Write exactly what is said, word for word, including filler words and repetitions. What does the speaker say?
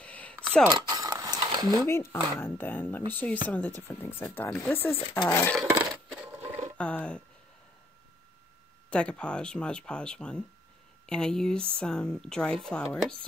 So moving on then, let me show you some of the different things I've done. This is a, a decoupage, Mod Podge one, and I used some dried flowers.